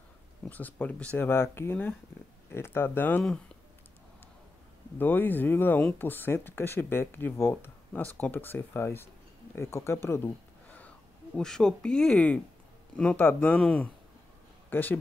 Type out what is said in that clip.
Como vocês podem observar aqui, né? Ele tá dando 2,1% de cashback de volta nas compras que você faz em qualquer produto. O Shopee não tá dando cashback.